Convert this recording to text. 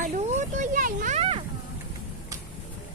ดูตัวใหญ่มาก